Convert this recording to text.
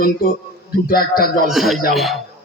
পর্যন্ত দুটো একটা জলসায় যাওয়া।